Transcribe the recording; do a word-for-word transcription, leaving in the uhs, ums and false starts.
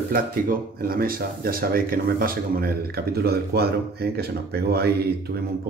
Plástico en la mesa, ya sabéis que no me pase como en el capítulo del cuadro, ¿eh? Que se nos pegó ahí, tuvimos un poco.